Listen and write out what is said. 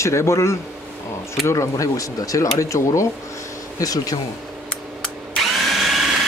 레버를 조절을 한번 해보겠습니다. 제일 아래쪽으로 했을 경우.